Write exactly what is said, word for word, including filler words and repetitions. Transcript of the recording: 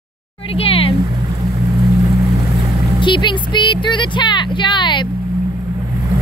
Again. Keeping speed through the tack jibe.